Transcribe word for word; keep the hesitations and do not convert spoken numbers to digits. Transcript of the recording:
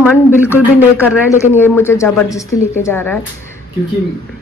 मन बिल्कुल भी नहीं कर रहा है, लेकिन ये मुझे जबरदस्ती लेके जा रहा है। क्योंकि।